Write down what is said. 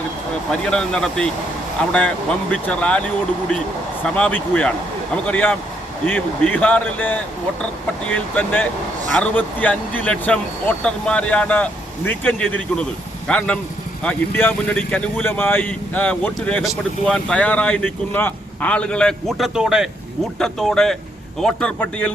പര്യടനം നടത്തി അവിടെ വമ്പിച്ച റാലിയോടുകൂടി സമാപിക്കുകയാണ്. നമുക്കറിയാം, ഈ ബീഹാറിലെ വോട്ടർ പട്ടികയിൽ തന്നെ 65 ലക്ഷം വോട്ടർമാരെയാണ് നീക്കം ചെയ്തിരിക്കുന്നത്. കാരണം ഇന്ത്യ മുന്നണിക്ക് അനുകൂലമായി വോട്ട് രേഖപ്പെടുത്തുവാൻ തയ്യാറായി നിൽക്കുന്ന ആളുകളെ കൂട്ടത്തോടെ കൂട്ടത്തോടെ വോട്ടർ പട്ടികയിൽ.